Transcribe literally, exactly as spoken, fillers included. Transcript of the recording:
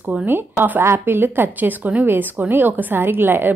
Half Apple cut చేసుకొని వేసుకొని ఒకసారి గ్లై.